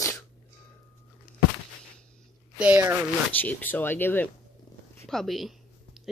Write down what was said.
They are not cheap, so I give it probably.